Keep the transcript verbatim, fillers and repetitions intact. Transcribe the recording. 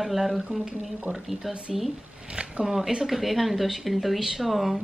Largo, es como que medio cortito así. Como esos que te dejan el, el tobillo.